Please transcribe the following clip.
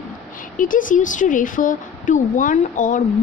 It is used to refer to one or